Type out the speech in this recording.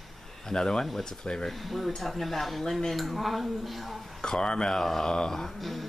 Another one? What's the flavor? We were talking about lemon. Caramel. Caramel.